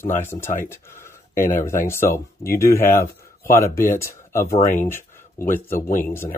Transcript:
Nice and tight and everything. So you do have quite a bit of range with the wings and everything.